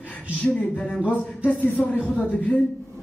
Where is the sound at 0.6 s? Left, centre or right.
Centre.